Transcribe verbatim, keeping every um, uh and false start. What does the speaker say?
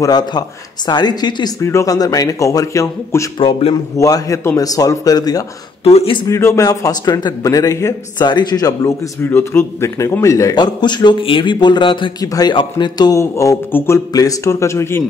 हो रहा था, सारी चीज इस वीडियो के अंदर मैंने कवर किया हूँ। कुछ प्रॉब्लम हुआ है तो मैं सॉल्व कर दिया। तो इस वीडियो में आप फर्स्ट एंड तक बने रहिए, सारी चीज आप लोग इस वीडियो थ्रू देखने को मिल जाएगा। और कुछ लोग ये भी बोल रहा था कि भाई आपने तो Google play store का जो है कि।